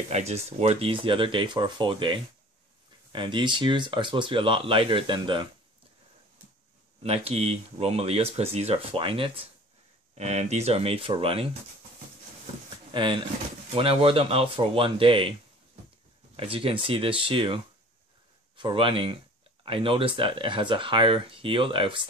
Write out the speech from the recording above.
I just wore these the other day for a full day. And these shoes are supposed to be a lot lighter than the Nike Romaleos because these are Flyknit. And these are made for running. And when I wore them out for one day, as you can see this shoe for running, I noticed that it has a higher heel.